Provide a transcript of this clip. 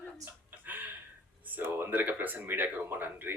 So வந்திருக்க press and மீடியாக்கு ரொம்ப நன்றி.